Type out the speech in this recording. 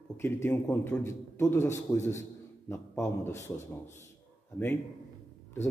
Porque Ele tem o controle de todas as coisas na palma das suas mãos. Amém? Deus